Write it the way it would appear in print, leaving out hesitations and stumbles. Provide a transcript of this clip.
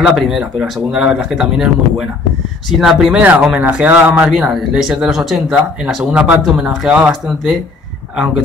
La primera, pero la segunda la verdad es que también es muy buena. Si en la primera homenajeaba más bien al slasher de los 80, en la segunda parte homenajeaba bastante, aunque